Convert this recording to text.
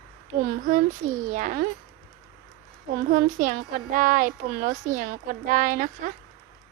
ปุ่มเพิ่มเสียง ปุ่มเพิ่มเสียงกดได้ ปุ่มลดเสียงกดได้นะคะ